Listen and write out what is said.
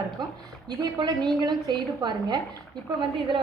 இருக்கும். இதே போல் நீங்களும் செய்து பாருங்கள். இப்போ வந்து இதில்.